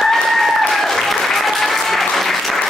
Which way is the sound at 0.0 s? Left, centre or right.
Centre.